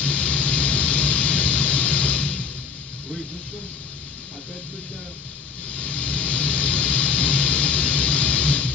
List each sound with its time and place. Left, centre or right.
0.0 s vehicle: left
5.7 s vehicle: left